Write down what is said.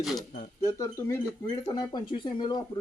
ते तर तुम्ही लिक्विड का नाही 25 ml वापरू.